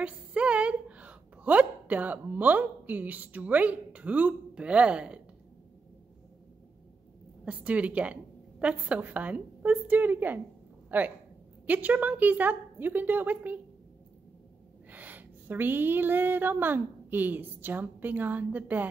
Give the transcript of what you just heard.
Said, put that monkey straight to bed. Let's do it again. That's so fun. Let's do it again. All right, get your monkeys up. You can do it with me. Three little monkeys jumping on the bed.